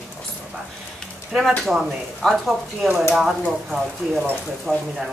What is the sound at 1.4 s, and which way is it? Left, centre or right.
Speech, centre.